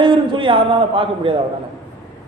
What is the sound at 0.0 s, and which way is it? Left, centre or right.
A man's voice, right.